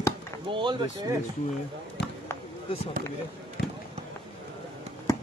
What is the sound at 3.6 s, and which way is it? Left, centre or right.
Fireworks, left.